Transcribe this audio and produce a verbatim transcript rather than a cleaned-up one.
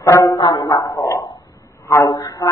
ប្រឹងប្រតិបត្តិធម៌ឲ្យខ្